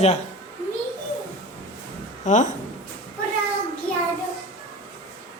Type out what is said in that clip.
हा.